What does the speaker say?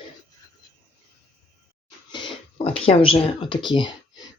От я вже отакі.